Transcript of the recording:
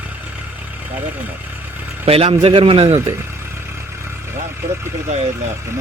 कार्यात होणार. पहिला आमचं घर म्हणत नव्हते. रान परत तिकडे जायला.